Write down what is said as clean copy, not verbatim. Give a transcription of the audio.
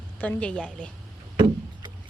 ต้นใหญ่ ๆ เลย